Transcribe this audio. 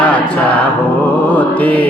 होते.